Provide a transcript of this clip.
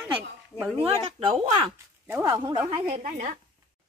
Này bự quá chắc đủ à. Đủ không? Không đủ hái thêm cái nữa.